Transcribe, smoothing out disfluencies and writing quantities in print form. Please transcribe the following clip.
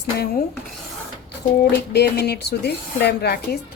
ને હું થોડીક 2 મિનિટ સુધી ફ્લેમ રાખીશ.